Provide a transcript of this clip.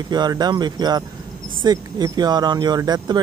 If you are dumb, if you are sick, if you are on your deathbed.